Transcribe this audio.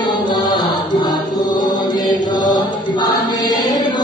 মা।